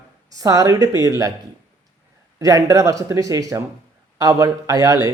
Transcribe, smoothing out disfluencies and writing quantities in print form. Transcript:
സാറയുടെ പേരിലാക്കി. 2.5 വർഷത്തിന് ശേഷം അവൾ അയാളെ